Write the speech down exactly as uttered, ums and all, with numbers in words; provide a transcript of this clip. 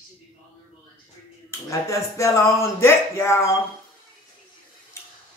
Got that Stella on deck, y'all.